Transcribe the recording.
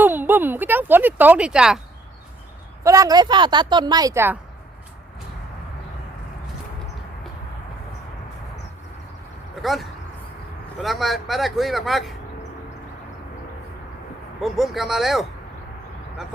บึ้มบึ้มก็จังฝนที่ตกดิจ้ะ ฝรั่งก็เลยฟ้าตัดต้นไม้จ้ะ ทุกคน ฝรั่งมาไม่ได้คุยมากๆบุ้มบุ้มกลับมาแล้ว.